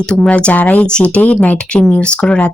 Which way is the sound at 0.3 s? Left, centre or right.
Left.